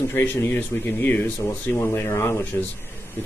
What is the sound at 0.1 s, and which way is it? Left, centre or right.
Speech, left.